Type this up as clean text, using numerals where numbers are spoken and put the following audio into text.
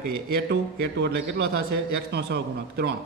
કહીએ A2. A2 એટલે કેટલો થશે? એક્સનો સહગુણક 3.